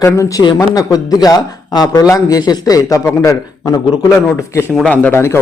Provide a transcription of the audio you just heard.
ఇక్కడ నుంచి ఏమన్నా కొద్దిగా ప్రొలాంగ్ చేసేస్తే తప్పకుండా మన గురుకుల నోటిఫికేషన్ కూడా అందడానికి.